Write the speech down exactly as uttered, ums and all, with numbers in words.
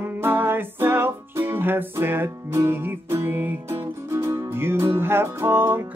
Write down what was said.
Myself, you have set me free. You have conquered.